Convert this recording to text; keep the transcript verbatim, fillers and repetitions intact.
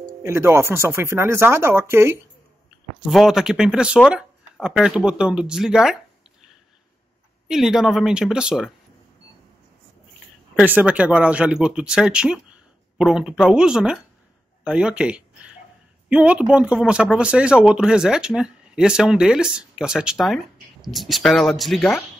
Ele deu, ó, a função foi finalizada, ok. Volta aqui para a impressora, aperta o botão do desligar e liga novamente a impressora. Perceba que agora ela já ligou tudo certinho, pronto para uso, né? Aí ok. E um outro ponto que eu vou mostrar para vocês é o outro reset, né? Esse é um deles, que é o set time. Espera ela desligar.